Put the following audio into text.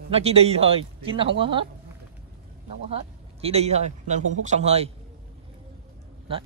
Nó chỉ đi thôi chứ nó không có hết. Nó không có hết, chỉ đi thôi nên phun thuốc xông hơi. Đó.